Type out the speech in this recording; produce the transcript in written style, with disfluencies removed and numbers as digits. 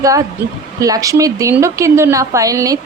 లక్ష్మి దిండు కిందున్న ఫైల్ని.